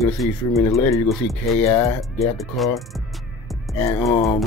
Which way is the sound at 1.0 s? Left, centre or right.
Centre.